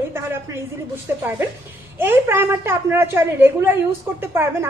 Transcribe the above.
তাহলে আপনারা ইজিলি বুঝতে পারবেন। এই প্রাইমারটা আপনারা চাইলে রেগুলার ইউজ করতে পারবেন।